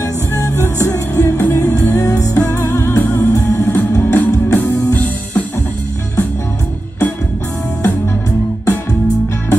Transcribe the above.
It's never taken me this far.